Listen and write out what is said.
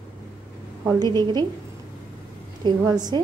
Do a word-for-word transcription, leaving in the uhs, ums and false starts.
ହଳଦୀ ଦେଇକରି ଟିକେ ଭଲସେ।